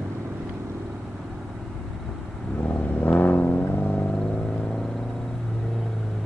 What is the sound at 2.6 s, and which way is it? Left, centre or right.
Vehicle, left.